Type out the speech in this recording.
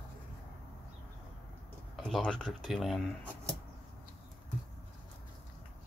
A large Griptilian.